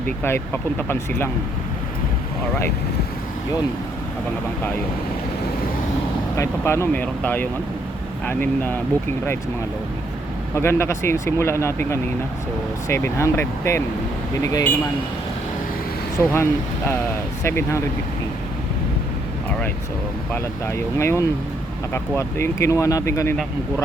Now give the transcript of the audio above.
Kahit papunta pan silang. Alright. Yun, abang-abang tayo. Kahit papaano meron tayong anim na booking rides, mga lodi. Maganda kasi yung simula natin kanina. So 710 binigay naman, so 750. Alright, so mapalad tayo. Ngayon, nakakuha yung kinuha natin kanina.